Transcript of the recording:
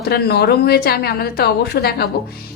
কতটা নরম হয়েছে আমি আপনাদের তো অবশ্য দেখাবো।